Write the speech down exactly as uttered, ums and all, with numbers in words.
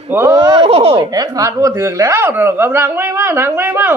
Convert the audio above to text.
โอ้ยแหขาดว่าถึงแล้วกำลังไม่มาหนังไม่มา